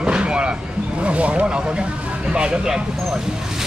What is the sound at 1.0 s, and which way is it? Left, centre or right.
Speech, right.